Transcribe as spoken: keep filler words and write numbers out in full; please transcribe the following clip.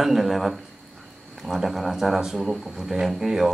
Lewat mengadakan acara suluh kebudayaan ke yo.